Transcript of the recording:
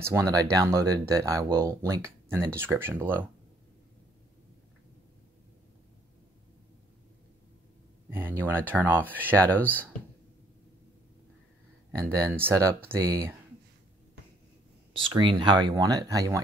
It's one that I downloaded that I will link in the description below. And you want to turn off shadows and then set up the screen how you want it, how you want